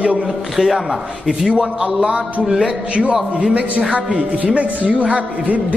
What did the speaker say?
Yawm al-Qiyamah. If you want Allah to let you off, if He makes you happy, if He makes you happy, if He